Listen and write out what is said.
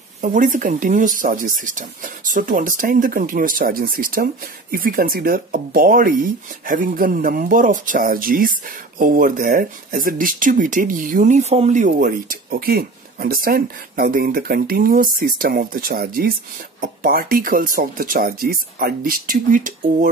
Now, what is the continuous charging system? So to understand the continuous charging system, if we consider a body having a number of charges over there as a distributed uniformly over it, okay, understand? Now, in the continuous system of the charges, particles of the charges are distributed over